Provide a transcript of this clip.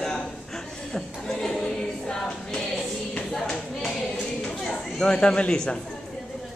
¿Dónde está Melissa?